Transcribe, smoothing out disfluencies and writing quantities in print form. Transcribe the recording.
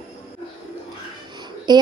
এই।